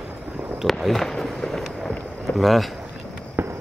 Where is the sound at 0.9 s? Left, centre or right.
Centre.